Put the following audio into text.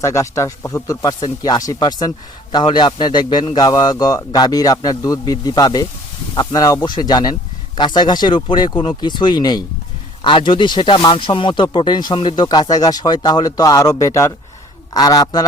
ঘাসটা 75% কি 80%, তাহলে আপনি দেখবেন গাভীর আপনার দুধ বৃদ্ধি পাবে। আপনারা অবশ্যই জানেন কাঁচা ঘাসের উপরে কোনো কিছুই নেই। আর যদি সেটা মানসম্মত প্রোটিন সমৃদ্ধ কাঁচা ঘাস হয় তাহলে তো আরও বেটার। আর আপনারা